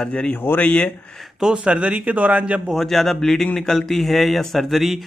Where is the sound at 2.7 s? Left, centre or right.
Centre.